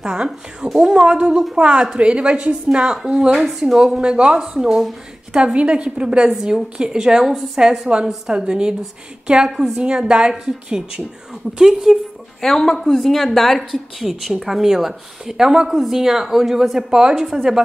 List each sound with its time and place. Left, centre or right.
0.0 s speech: centre
0.7 s speech: centre
0.9 s a woman's voice: right
2.8 s a woman's voice: centre
4.4 s speech: centre
5.4 s a woman's voice: right; by 12.0 s centre
12.4 s speech: centre
17.3 s speech: centre